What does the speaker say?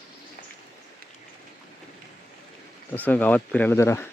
तसं गावात फिरायला जरा.